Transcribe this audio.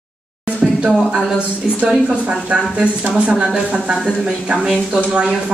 Respecto a los históricos faltantes, estamos hablando de faltantes de medicamentos, no hay.